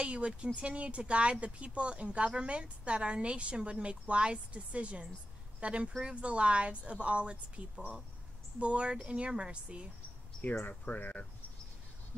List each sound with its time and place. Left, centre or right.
0.0 s speech: right
10.6 s speech: left